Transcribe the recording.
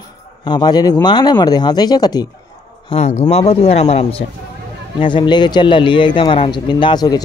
हाँ पाँच आदमी घुमा ना मर्दे, हाँ सही छै कथी। हाँ घुमाबऽ तू आराम आराम से। यहाँ से हम लेके चल रही एकदम आराम से बिंदास होके।